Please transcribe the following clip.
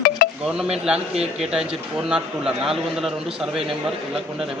Government land కేటాయించారు. 402లో 402 survey number, ఇల్లకొండ.